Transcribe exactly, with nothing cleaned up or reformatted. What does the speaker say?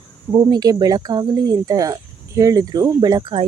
ಭೂಮಿಗೆ ಬೆಳಕಾಗಲಿ ಅಂತ ಹೇಳಿದ್ರು, ಬೆಳಕಾಯಿತು.